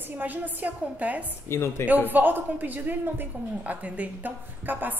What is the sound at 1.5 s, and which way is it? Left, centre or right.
Speech, left.